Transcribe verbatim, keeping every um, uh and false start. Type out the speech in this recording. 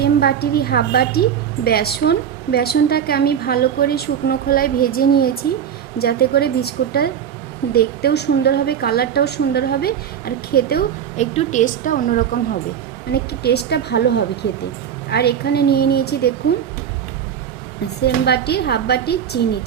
Same বাটিরই half বাটি বেসন। বেসনটাকে আমি ভালো করে শুকনো খোলায় ভেজে নিয়েছি, যাতে করে বিস্কুটটা দেখতেও সুন্দর হবে, কালারটাও সুন্দর হবে, আর খেতেও একটু টেস্টটা অন্যরকম হবে, মানে কি টেস্টটা ভালো হবে খেতে। আর এখানে নিয়ে নিয়েছি দেখুন সেম বাটির হাফ বাটি চিনি।